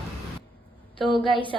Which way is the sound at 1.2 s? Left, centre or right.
Centre.